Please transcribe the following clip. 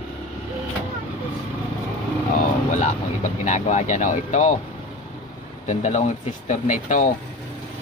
Oh, wala akong ibang ginagawa dyan. Oh, ito. Itong dalawang resistor na ito.